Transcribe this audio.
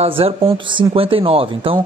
0,59. Então,